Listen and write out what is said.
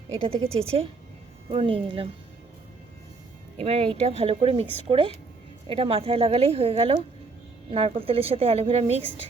এটা থেকে চেঁচে পুরো নিয়ে নিলাম। এবার এইটা ভালো করে মিক্সড করে এটা মাথায় লাগালেই হয়ে গেল নারকোল তেলের সাথে aloe vera mixed.